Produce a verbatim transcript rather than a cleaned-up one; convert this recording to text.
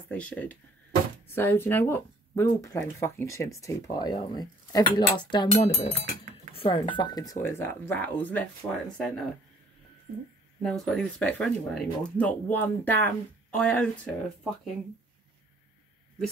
They should. So, do you know what? We're all playing fucking Chimp's Tea Party, aren't we? Every last damn one of us. Throwing fucking toys out, rattles left, right and centre. No one's got any respect for anyone anymore. Not one damn iota of fucking